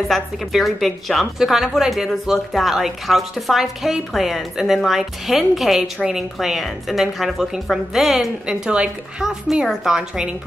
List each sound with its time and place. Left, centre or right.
0.1 s a woman's voice: centre
8.5 s a woman's voice: centre